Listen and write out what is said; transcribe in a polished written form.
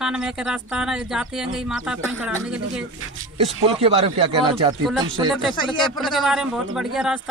में के रास्ता जाते हैं माता पानी चढ़ाने के लिए। इस पुल के बारे में क्या कहना चाहती है? पुल के बारे में बहुत बढ़िया रास्ता।